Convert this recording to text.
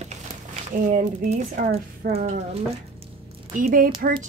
And these are from eBay purchase.